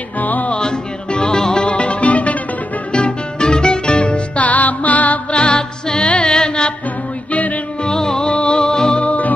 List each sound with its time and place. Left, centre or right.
0.2 s music: left
0.6 s music: left
2.9 s music: left
5.3 s music: left
7.8 s music: centre
8.3 s music: left
9.0 s music: left